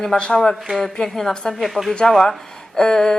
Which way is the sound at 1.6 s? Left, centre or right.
Centre.